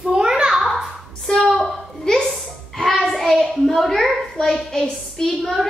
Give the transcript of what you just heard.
Four and up. So this has a motor, like a speed motor.